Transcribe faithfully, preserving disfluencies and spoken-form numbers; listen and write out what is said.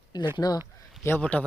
இல்லாட்டினா ஏகப்பட்ட.